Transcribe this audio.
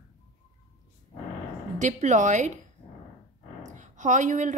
Diploid. How you will